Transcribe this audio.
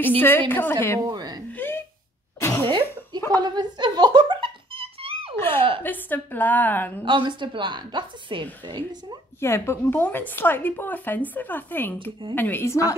And you say Mr. Circle him. Boring. You do? You call him Mr. Boring? You do. Mr. Bland. Oh, Mr. Bland. That's the same thing, isn't it? Yeah, but boring's slightly more offensive, I think. Do you think? Anyway, he's not.